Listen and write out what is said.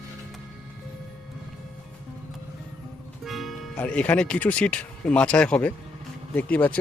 আর এখানে কিছু সিট মাচায় হবে, দেখতেই পাচ্ছেন।